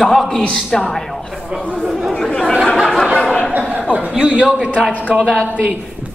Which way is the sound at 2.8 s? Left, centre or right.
Centre.